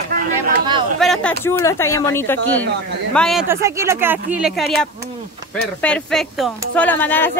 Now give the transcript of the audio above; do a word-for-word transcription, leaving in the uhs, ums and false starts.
Pero está chulo, está bien bonito aquí. Vaya, entonces aquí lo que aquí le quedaría perfecto. Perfecto. Solo mandar a hacer.